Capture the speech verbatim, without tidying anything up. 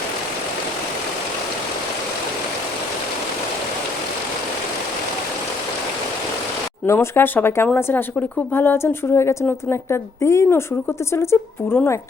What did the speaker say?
নমস্কার, সবাই কেমন আছেন? আশা করি খুব ভালো আছেন। শুরু হয়ে গেছে নতুন একটা দিন ও শুরু করতে চলেছি পুরনো একটা।